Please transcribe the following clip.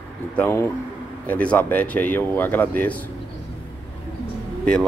Então, Elizabeth, aí eu agradeço pela.